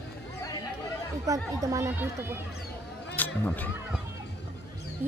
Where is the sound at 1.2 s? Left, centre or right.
Centre.